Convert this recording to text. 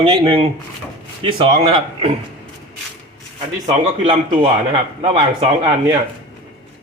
นี้หนึ่ง ที่สองนะครับ อันที่สองก็คือลำตัวนะครับ ระหว่างสองอันเนี่ย